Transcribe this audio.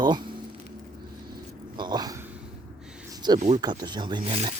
O, cebulka też ją wyjmiemy.